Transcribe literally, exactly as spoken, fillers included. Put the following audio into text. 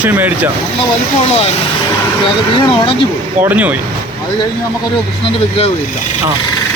മേടിച്ച നല്ല വലിപ്പമുള്ളതായിരുന്നു, പക്ഷെ അത് വീണ് ഉടഞ്ഞു പോയി. ഉടഞ്ഞു പോയി. അത് കഴിഞ്ഞ് നമുക്കൊരു കൃഷ്ണന്റെ വിഗ്രഹം ഇല്ല. ആ.